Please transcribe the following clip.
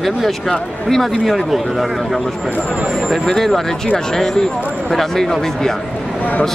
Che lui esca prima di mio nipote dall'ospedale, per vederlo a Regina Coeli per almeno 20 anni. Così.